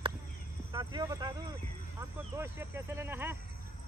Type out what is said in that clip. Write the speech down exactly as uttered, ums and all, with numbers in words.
साथियों बता दूं आपको दो स्टेप कैसे लेना है।